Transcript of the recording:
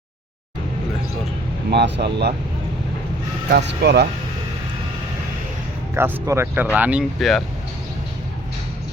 মাশাল্লাহ, কাজ করা একটা রানিং পেয়ার।